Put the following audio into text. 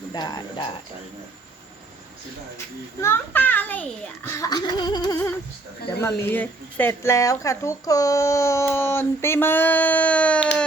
ได้ได้ น้องตาเหล่อะ เดี๋ยวมามีเสร็จแล้วค่ะทุกคนตีมือ